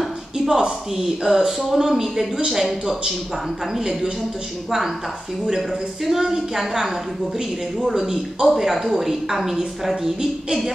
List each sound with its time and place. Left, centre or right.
0.5 s speech: centre
6.0 s speech: centre